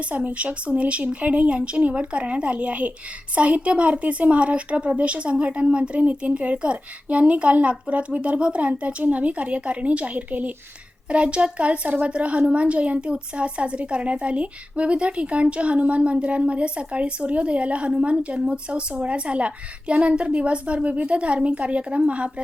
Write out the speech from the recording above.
समीक्षक सुनील शिनखेडे यांची निवड करण्यात आली आहे. साहित्य भारतीचे महाराष्ट्र प्रदेश संघटन मंत्री नितीन केळकर यांनी काल नागपुरात विदर्भ प्रांताची नवी कार्यकारिणी जाहीर केली. राज्यात काल सर्वत्र हनुमान जयंती उत्साहात साजरी करण्यात आली. विविध ठिकाणच्या हनुमान मंदिरांमध्ये सकाळी सूर्योदयाला हनुमान जन्मोत्सव सोहळा झाला. त्यानंतर दिवसभर विविध धार्मिक कार्यक्रम, महाप्रसाद.